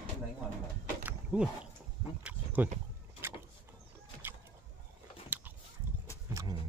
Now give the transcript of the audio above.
ไหนก่อน พูด พูด